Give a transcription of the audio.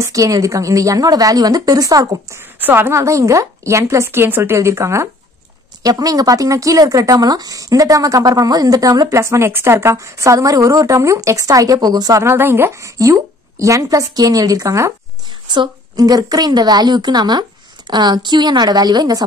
கேன்னு எழுதிருக்காங்க. இந்த என்னோட வேல்யூ வந்து பெருசா இருக்கும். ஸோ அதனால தான் இங்க என் பிளஸ் கேன்னு சொல்லிட்டு எழுதிருக்காங்க. எப்பவுமே இங்க பாத்தீங்கன்னா கீழே இருக்கிற டேர்ம் எல்லாம் இந்த டேர்மை கம்பேர் பண்ணும்போது இந்த டேர்ம்ல +1 எக்ஸ்ட்ரா இருக்கா? ஸோ அது மாதிரி ஒரு ஒரு டேர்ம்லயும் எக்ஸ்ட்ரா ஆயிட்டே போகும். ஸோ அதனால தான் இங்க U n plus கேன்னு எழுதிருக்காங்க. ஸோ இங்க இருக்கிற இந்த வேல்யூக்கு நாம QN ஓட வேல்யூவை இந்த.